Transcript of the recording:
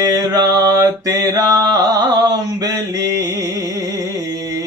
रात राम बेली।